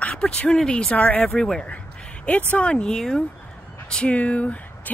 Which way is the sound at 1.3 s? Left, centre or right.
Centre.